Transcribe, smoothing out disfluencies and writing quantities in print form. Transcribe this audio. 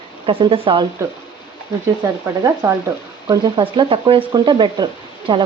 కాసంత salt, రుచి సరిపడగా salt కొంచెం ఫస్ట్లో తక్కువ వేసుకుంటే బెటర్. చాలా.